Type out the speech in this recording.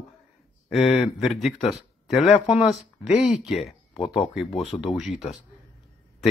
Verdiktas. Telefonas veikė po to, kai buvo sudaužytas.